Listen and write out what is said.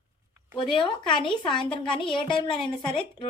ఉదయం కానీ సాయంత్రం కానీ ఏ టైంలోనైనా సరే.